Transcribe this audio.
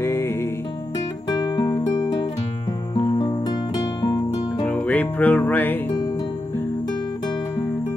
Day. No April rain.